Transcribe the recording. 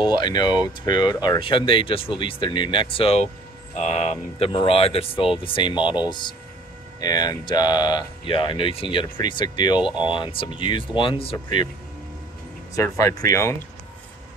I know Toyota or Hyundai just released their new Nexo. The Mirai, they're still the same models. And yeah, I know you can get a pretty sick deal on some used ones or certified pre-owned.